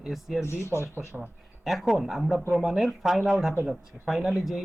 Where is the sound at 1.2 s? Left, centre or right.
Centre.